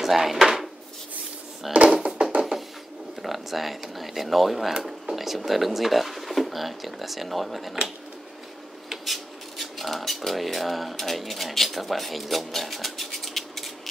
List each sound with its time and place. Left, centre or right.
0.0 s speech: centre
1.7 s speech: centre
2.2 s music: right
3.2 s speech: centre
8.8 s speech: centre